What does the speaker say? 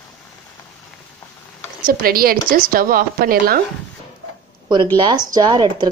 Ketchup ready ஆகிடுச்சு. Stove off பண்ணிடலாம். ஒரு கிளாஸ் ஜார் எடுத்துருக்கேன்.